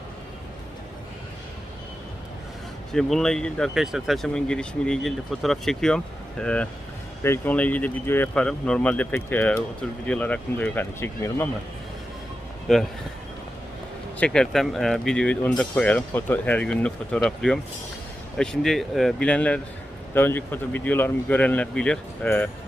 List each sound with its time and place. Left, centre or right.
2.9 s speech: centre
12.7 s speech: centre
14.2 s speech: centre